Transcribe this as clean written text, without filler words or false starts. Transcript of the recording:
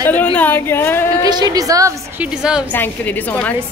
रोना आ गया है। क्योंकि she deserves, she deserves. Thank you दीदी सो मच।